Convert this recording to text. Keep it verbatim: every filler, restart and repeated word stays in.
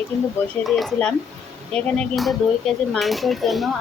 কিন্তু বসিয়ে দিয়েছিলাম। এখানে কিন্তু দুই কেজি মাংসের জন্য।